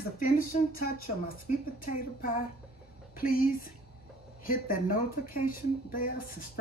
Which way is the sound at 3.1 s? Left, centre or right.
Left.